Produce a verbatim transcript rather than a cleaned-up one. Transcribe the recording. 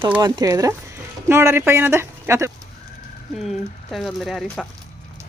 ತಗೋ ಅಂತ ಹೇಳಿದ್ರೆ. ನೋಡರಿಪ್ಪ, ಏನದ ಅದು? ಹ್ಞೂ, ತಗೊಲ್ರಿ ಅರಿಫ.